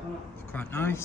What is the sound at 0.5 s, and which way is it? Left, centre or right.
Speech, centre.